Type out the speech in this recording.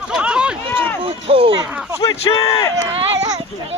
Switch it!